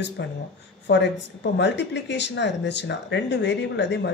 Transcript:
Use பண்ணுவோம். இப்போ மல்டிப்ளிகேஷனாக இருந்துச்சுன்னா, ரெண்டு வேரியபிள் அதே.